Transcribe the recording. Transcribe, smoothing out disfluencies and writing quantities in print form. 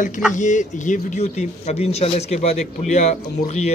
के लिए ये वीडियो थी। अभी इंशाल्लाह इसके बाद एक पुलिया मुर्गी है।